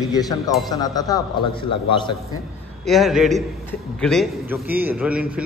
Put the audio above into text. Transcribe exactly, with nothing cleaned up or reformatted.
Navigation का option आता था, आप अलग से लगवा सकते हैं। यह है रेडिथ ग्रे, जो कि रॉयल इनफील्ड।